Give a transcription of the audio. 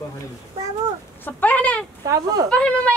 बाबु। सबै खाने। बाबु। सबै खाने।